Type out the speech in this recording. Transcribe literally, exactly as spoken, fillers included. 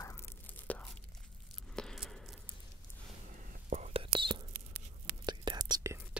So, oh, that's, see, that's